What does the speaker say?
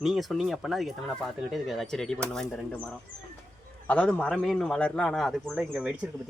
நீங்கள் சொன்னீங்க அப்படின்னா அதுக்கு ஏற்ற மாதிரி நான் பார்த்துக்கிட்டு இதுக்கு ஏதாச்சும் ரெடி பண்ணுவேன். இந்த ரெண்டு மரம், அதாவது மரமே இன்னும் வளரல, ஆனால் அதுக்குள்ளே இங்கே வெடிச்சிருக்கு.